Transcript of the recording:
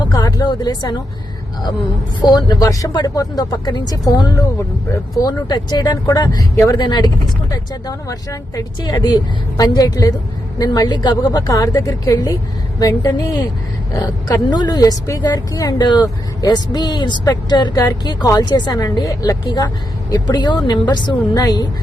కార్లో వదిలేశాను. ఫోన్ వర్షం పడిపోతుందో పక్క నుంచి ఫోన్ టచ్ చేయడానికి కూడా ఎవరిదైనా అడిగి తీసుకుని టచ్ చేద్దామని వర్షానికి తడిచి అది పనిచేయట్లేదు. నేను మళ్ళీ గబగబా కార్ దగ్గరికి వెళ్ళి వెంటనే కర్నూలు ఎస్పీ గారికి and SB inspector గారికి కాల్ చేశానండి. లక్కీగా ఎప్పుడో నెంబర్స్ ఉన్నాయి.